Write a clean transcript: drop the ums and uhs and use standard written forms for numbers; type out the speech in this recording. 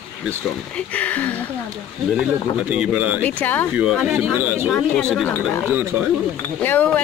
Bit strong. I think you better. Bitter? If you are, it's bitter as well. Of course it is bitter. Do you want to try one? No.